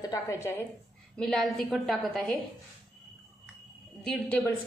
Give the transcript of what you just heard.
टाकायचे आहेत. मी लाल तिखट टाकत आहे 1.5 टेबल.